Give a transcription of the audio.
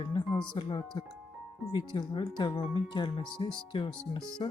Hazırladık. Bu videoların devamı gelmesini istiyorsanızsa.